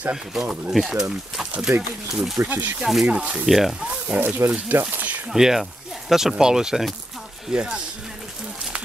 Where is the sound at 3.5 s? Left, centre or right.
Centre.